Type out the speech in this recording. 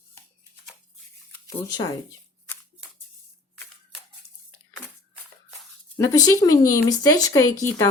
Получають. Напишіть мені містечка, які там.